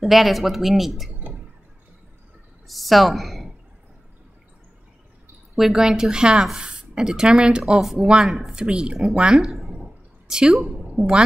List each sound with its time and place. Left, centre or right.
0.0 s speech: centre
2.7 s a woman's voice: centre
5.6 s speech: centre
6.5 s a sound: centre
7.1 s speech: centre
8.5 s speech: centre
10.2 s a woman's voice: centre